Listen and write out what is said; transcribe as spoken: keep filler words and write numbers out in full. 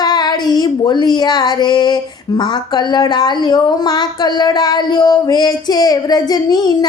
કાળી બોલિયા રે. મા કલડા લ્યો, મા કલડા લ્યો, વેચે વ્રજની.